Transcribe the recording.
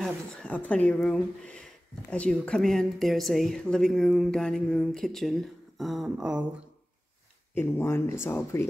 Have plenty of room. As you come in, there's a living room, dining room, kitchen, all in one. It's all pretty